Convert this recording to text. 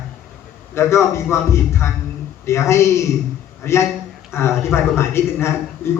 แล้วก็มีความผิดทางเดี๋ยวให้ อนุญาตอธิบายกฎหมายนิดนึงนะฮะมี